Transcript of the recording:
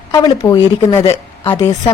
അവൾ പോയിരിക്കുന്നത്. അതേസമയം.